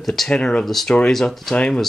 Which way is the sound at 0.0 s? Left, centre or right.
Centre.